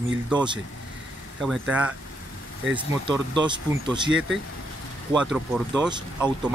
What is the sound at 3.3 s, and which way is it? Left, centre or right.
Speech, centre.